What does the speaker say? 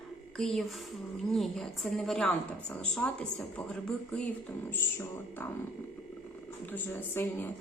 Київ, ні, це не варіант там залишатися, по гриби Київ, тому що там дуже сильні.